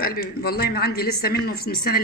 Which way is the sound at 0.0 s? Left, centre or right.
Left.